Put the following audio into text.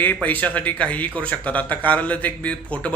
पैशासाठी काहीही करू शकतात. आता कालच एक मी फोटो.